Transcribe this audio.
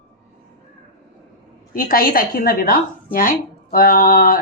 ഈ കൈ തയ്ക്കുന്ന വിധം ഞാൻ.